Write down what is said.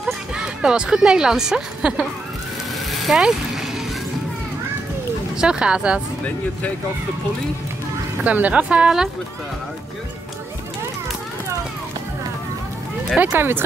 Dat was goed Nederlands, hè? Kijk. Zo gaat dat. Then you take off the pulley. Ik kan hem eraf halen. With the En dan kan je weer terug.